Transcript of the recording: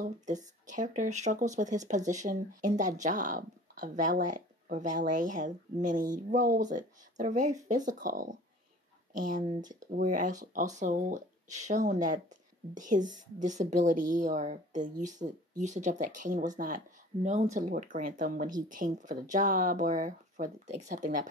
This character struggles with his position in that job. A valet or valet has many roles that are very physical. And we're also shown that his disability or the usage of that cane was not known to Lord Grantham when he came for the job or for accepting that.